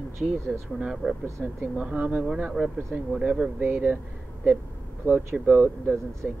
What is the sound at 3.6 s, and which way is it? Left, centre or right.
Speech, right.